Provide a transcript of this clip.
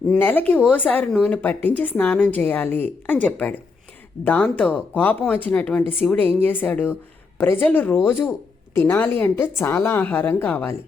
నెలకి ఓసారి నూనె పట్టించి స్నానం చేయాలి అని చెప్పాడు. దాంతో కోపం వచ్చినటువంటి శివుడు ఏం చేశాడు? ప్రజలు రోజు తినాలి అంటే చాలా ఆహారం కావాలి.